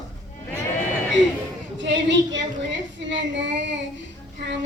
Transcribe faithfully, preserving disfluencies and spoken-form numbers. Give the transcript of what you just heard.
네. 재밌게 보셨으면은 다음에.